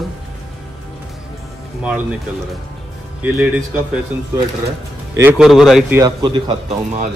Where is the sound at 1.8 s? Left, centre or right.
Centre.